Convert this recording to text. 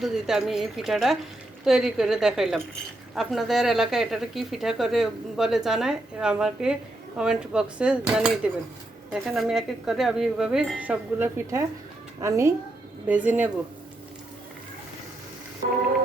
পদ্ধতিতে আমি এই পিঠাটা তৈরি করে দেখাইলাম। আপনাদের এলাকায় এটা কি পিঠা করে বলে জানায় আমাকে কমেন্ট বক্সে জানিয়ে দেবেন। দেখেন আমি এক এক করে আমি এভাবে সবগুলো পিঠা আমি ভেজে নেব।